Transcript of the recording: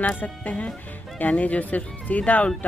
बना सकते हैं, यानी जो सिर्फ सीधा उल्टा।